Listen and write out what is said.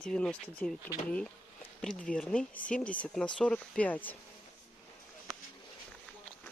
99 рублей. Предверный 70 на 45.